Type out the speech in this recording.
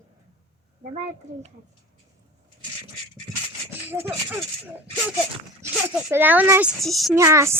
Давай прыгать. Вона у нас стесняшка.